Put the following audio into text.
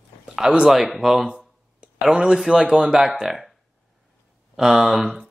I was like, well, I don't really feel like going back there.